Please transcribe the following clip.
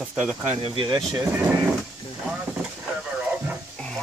סבתא דקה, אני אביא רשת.